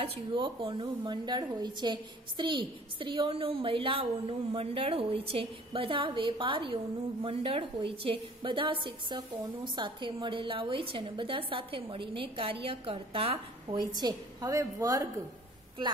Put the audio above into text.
યુવકોનું મંડળ હોય છે. સ્ત્રીઓનું, મહિલાઓનું મંડળ હોય છે. બધા વેપારીઓનું મંડળ હોય છે. બધા શિક્ષકોનું સાથે મળેલા હોય છે અને બધા સાથે મળીને કાર્ય કરતા હોય છે. હવે વર્ગ.